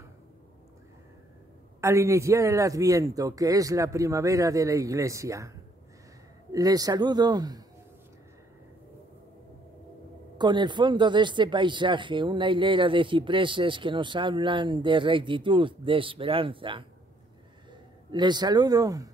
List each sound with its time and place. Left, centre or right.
1.8 s a man's voice: centre
6.5 s a man's voice: centre
10.3 s a man's voice: centre
18.1 s a man's voice: centre